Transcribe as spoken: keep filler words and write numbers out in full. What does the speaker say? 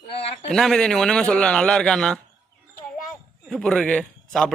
என்ன மீது நீ ஒன்றுமே சொல்ல, நல்லா இருக்காண்ணா? எப்படி இருக்கு சாப்பிட?